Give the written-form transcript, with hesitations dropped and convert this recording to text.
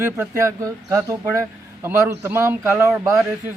પ્રત્યાઘાતો પડે. અમારું તમામ કાલાવડ બાર એસોસિએશન.